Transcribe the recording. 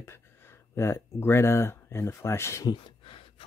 We got Greta and the flashing.